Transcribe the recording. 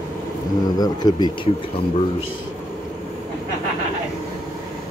That could be cucumbers.